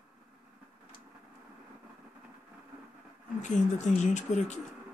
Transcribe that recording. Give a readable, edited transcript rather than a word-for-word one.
Que ainda tem gente por aqui.